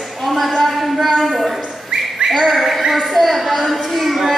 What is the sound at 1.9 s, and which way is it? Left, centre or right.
Bird, right.